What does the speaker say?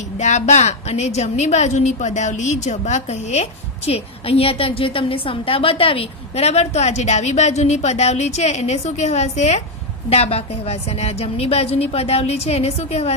ડાબા અને જમણી બાજુની પદાવલી જબા કહે છે. અહીંયા જે તમને ક્ષમતા બતાવી, બરાબર? તો આ જે ડાબી બાજુની પદાવલી છે એને શું કહેવાશે? ડાબા કહેવાશે. અને આ જમણી બાજુની પદાવલી છે એને શું કહેવાશે?